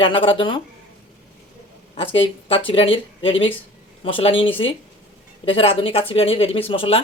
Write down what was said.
রান্না করার জন্য আজকে এই কাচ্চি বিরিয়ানির রেডিমিক্স মশলা নিয়ে নিছি। এটা হচ্ছে রাঁধুনি কাচ্চি বিরিয়ানির রেডিমিক্স মশলা।